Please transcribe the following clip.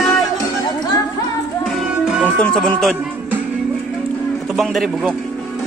Tungtong sa buntod. Atubang dari bugok.